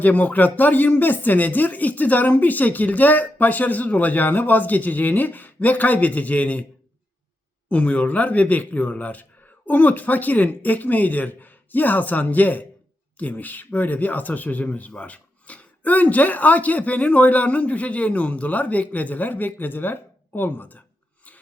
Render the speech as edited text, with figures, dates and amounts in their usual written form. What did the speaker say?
Demokratlar 25 senedir iktidarın bir şekilde başarısız olacağını, vazgeçeceğini ve kaybedeceğini umuyorlar ve bekliyorlar. Umut fakirin ekmeğidir. Ye Hasan ye demiş. Böyle bir atasözümüz var. Önce AKP'nin oylarının düşeceğini umdular, beklediler, beklediler, olmadı.